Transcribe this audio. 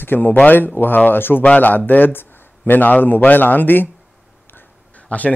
الموبايل وهشوف بقى العداد من على الموبايل عندي عشان.